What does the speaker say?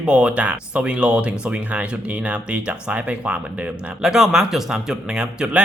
Fibo จาก swing low ถึง swing high ชุดนี้นะครับตีจากซ้ายไปขวาเหมือนเดิมนะครับแล้วก็ mark จุด 3 จุดนะครับจุดแรก